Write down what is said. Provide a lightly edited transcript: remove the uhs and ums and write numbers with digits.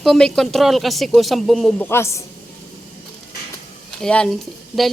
Po may control kasi kusang bumubukas. Ayan. Dahil